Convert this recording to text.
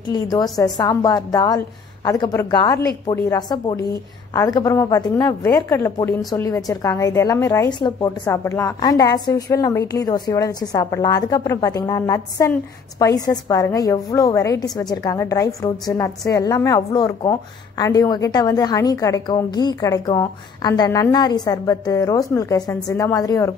இட்லி, தோசை, சாம்பார், தால், அதுக்கப்புறம் கார்லிக் பொடி, ரசப்பொடி, அதுக்கப்புறமா பார்த்தீங்கன்னா வேர்க்கடலை பொடின்னு சொல்லி வச்சிருக்காங்க. இது எல்லாமே ரைஸில் போட்டு சாப்பிடலாம். And as usual நம்ம இட்லி தோசையோட வச்சு சாப்பிடலாம். அதுக்கப்புறம் பார்த்தீங்கன்னா nuts and spices பாருங்கள், எவ்வளோ வெரைட்டிஸ் வச்சிருக்காங்க. Dry fruits, nuts எல்லாமே அவ்வளோ இருக்கும். அண்ட் இவங்க கிட்ட வந்து ஹனி கிடைக்கும், கீ கிடைக்கும், அந்த நன்னாரி சர்பத்து, rose milk essence இந்த மாதிரியும் இருக்கும்.